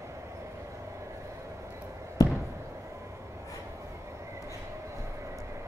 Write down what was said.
(no speech)